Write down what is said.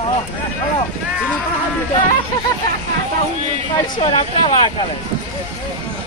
Vai chorar pra lá, galera.